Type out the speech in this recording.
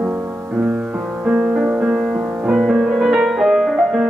(no speech)